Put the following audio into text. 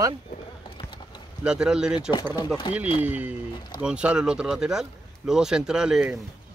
Lateral derecho Fernando Gil y Gonzalo el otro lateral. Los dos centrales.